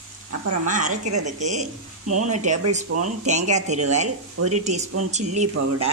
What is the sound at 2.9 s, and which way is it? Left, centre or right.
Speech, right.